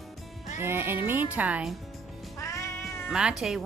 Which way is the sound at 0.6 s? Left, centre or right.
Centre.